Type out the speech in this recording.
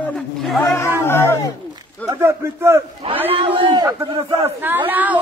Député. Acte de naissance.